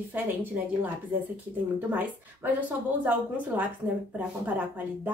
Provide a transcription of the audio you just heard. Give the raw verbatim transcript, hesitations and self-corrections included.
Diferente, né, de lápis. Essa aqui tem muito mais, mas eu só vou usar alguns lápis, né, pra comparar a qualidade.